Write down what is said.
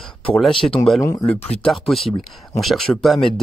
Pour lâcher ton ballon le plus tard possible. On cherche pas à mettre